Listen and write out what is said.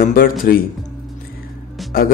Number 3।